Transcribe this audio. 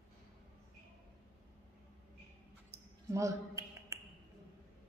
Mơ.